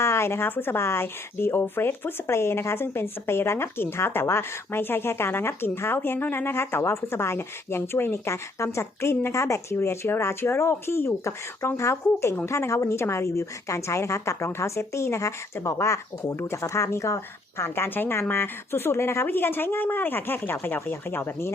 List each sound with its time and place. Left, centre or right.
0.0 s a woman's voice: left
16.2 s a woman's voice: left
17.6 s speech: left